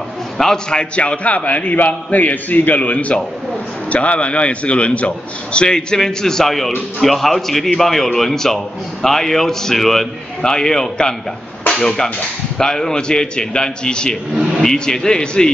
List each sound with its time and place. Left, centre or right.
0.4 s a man's voice: centre
14.3 s vehicle: centre
14.6 s a man's voice: centre